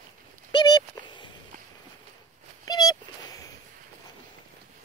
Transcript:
Beep, beep. Beep, beep.